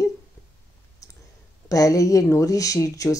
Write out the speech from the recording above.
पहले ये Norrie sheet जो